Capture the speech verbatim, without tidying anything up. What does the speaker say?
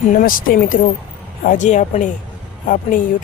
નમસ્તે મિત્રો, આજે આપણે આપણી.